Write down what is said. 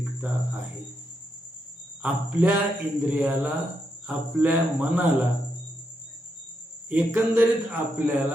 आहे. आपल्या इंद्रियाला, आपल्या मनाला, एकंदरीत आपल्याला.